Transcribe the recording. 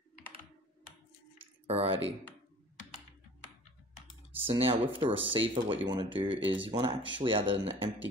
Alrighty. So now with the receiver, what you want to do is you want to actually add an empty